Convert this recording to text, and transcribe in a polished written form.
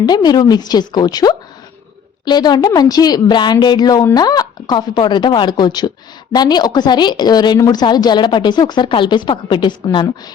అంటే మీరు మిక్స్ చేసుకోవచ్చు, లేదు అంటే మంచి బ్రాండెడ్లో ఉన్న కాఫీ పౌడర్ అయితే వాడుకోవచ్చు. దాన్ని ఒకసారి 2-3 సార్లు జల్లడ పట్టేసి ఒకసారి కలిపేసి పక్కకు పెట్టేసుకున్నాను.